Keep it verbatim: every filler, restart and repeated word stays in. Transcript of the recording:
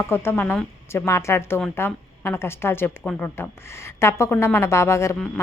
నమ్మకంతో మనం మాట్లాడుతూ ఉంటాం, మన కష్టాలు చెప్పుకుంటుంటాం. తప్పకుండా మన బాబాగారు.